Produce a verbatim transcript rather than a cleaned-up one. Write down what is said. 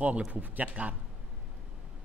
ອງແລະຜູ້ຈັດການ.